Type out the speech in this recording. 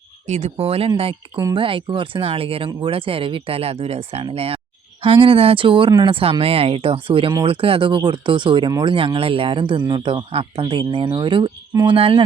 ഇതുപോലെ ഉണ്ടാക്കുമ്പോൾ അതിക്ക് കുറച്ച് നാളികേരം കൂടെ ചിരവിട്ടാൽ അതും രസമാണ് അല്ലേ. അങ്ങനെ ഇതാ ചോറിനണ സമയമായിട്ടോ. സൂര്യമോൾക്ക് അതൊക്കെ കൊടുത്തു. സൂര്യമോൾ ഞങ്ങളെല്ലാവരും തിന്നു കേട്ടോ. അപ്പം തിന്നേന്ന് ഒരു 3-4.